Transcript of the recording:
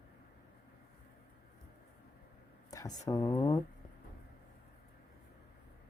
다섯.